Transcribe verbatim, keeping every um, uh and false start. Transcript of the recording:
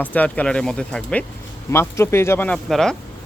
Mustard কালারের মধ্যে থাকবে। মাত্র পেয়ে যাবেন আপনারা।